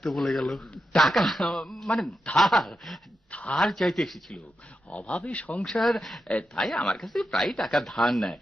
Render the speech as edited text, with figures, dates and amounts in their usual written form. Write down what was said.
বলে গেল। টাকা মানে ধার, ধার চাইতে এসেছিল। অভাবে সংসার, তাই আমার কাছে প্রায় টাকা ধার নেয়।